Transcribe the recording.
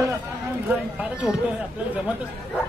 हा फारच उडतोय, आपल्याला जमतच.